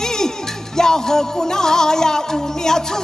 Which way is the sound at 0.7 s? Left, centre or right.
Left.